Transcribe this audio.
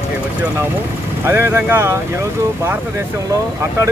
వచ్చి ఉన్నాము. అదేవిధంగా ఈరోజు భారతదేశంలో అట్టడుగు.